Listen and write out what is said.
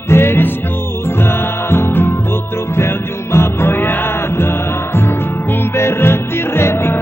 Escuta o tropel de uma boiada, um berrante.